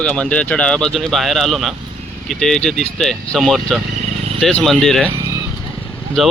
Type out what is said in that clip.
बघा, मंदिराच्या डाव्या बाजूने बाहेर आलो ना की ते जे दिसतंय समोरचं तेच मंदिर आहे. जवळ.